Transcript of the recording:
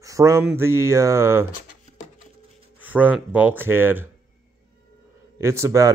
From the front bulkhead, it's about